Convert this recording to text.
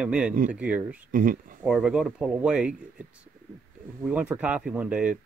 In the gears, or if I go to pull away, we went for coffee one day.